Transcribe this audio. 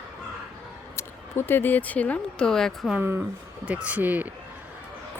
পুঁতে দিয়েছিলাম, তো এখন দেখছি।